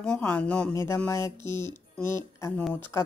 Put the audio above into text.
ご飯の目玉焼きに使っ